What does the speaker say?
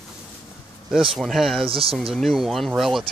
This one has. This one's a new one, relatively.